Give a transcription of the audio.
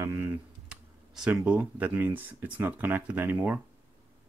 symbol. That means it's not connected anymore.